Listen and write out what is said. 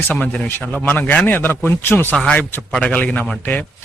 సంబంధించిన విషయంలో మనం కానీ ఏదైనా కొంచెం సహాయం పడగలిగినామంటే.